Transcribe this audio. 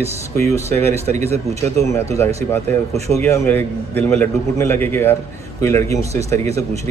कोई उससे अगर इस तरीके से पूछे तो मैं तो जाहिर सी बात है खुश हो गया, मेरे दिल में लड्डू फूटने लगे कि यार कोई लड़की मुझसे इस तरीके से पूछ रही।